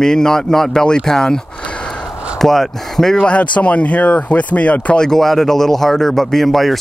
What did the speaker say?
Mean? Not belly pan. But maybe if I had someone here with me, I'd probably go at it a little harder, but being by